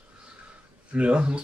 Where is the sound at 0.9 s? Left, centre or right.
Right.